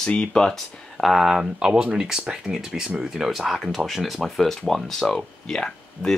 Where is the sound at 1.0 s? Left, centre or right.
Centre.